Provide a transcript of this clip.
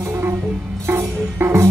(no speech)